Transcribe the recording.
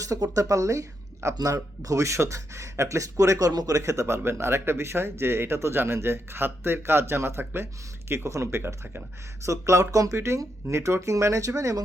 করতে পারলেই আপনার ভবিষ্যৎ অ্যাটলিস্ট করে কর্ম করে খেতে পারবেন। আর একটা বিষয় যে এটা তো জানেন যে হাতের কাজ জানা থাকলে কি কখনো বেকার থাকে না। So cloud computing, networking management এবং